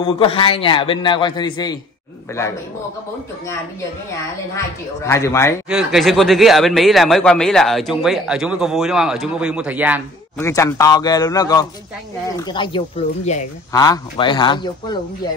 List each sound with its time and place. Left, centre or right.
0.0 s a man's voice: centre
5.0 s a man's voice: centre
5.7 s speech: centre
10.4 s a man's voice: centre